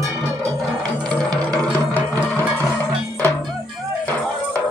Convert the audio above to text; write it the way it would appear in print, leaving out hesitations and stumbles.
(no speech)